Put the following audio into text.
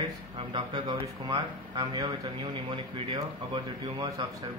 I'm Dr. Gowrish Kumar. I'm here with a new mnemonic video about the tumors of cerebral.